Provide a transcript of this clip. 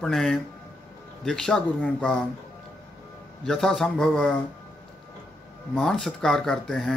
अपने दीक्षा गुरुओं का यथासंभव मान सत्कार करते हैं।